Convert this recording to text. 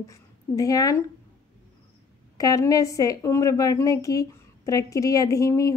ध्यान करने से उम्र बढ़ने की प्रक्रिया धीमी।